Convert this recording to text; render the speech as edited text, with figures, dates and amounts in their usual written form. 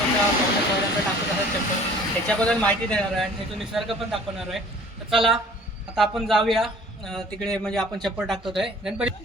पाहुण्या सोयऱ्यांचं टाकत असतात चप्पल, त्याच्याबद्दल माहिती देणार आहे आणि त्याचा निसर्ग पण दाखवणार आहे. तर चला, आता आपण जाऊया तिकडे, म्हणजे आपण चप्पल टाकतो ते गणपती.